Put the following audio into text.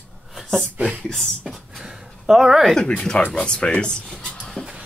Space. All right. I think we can talk about space.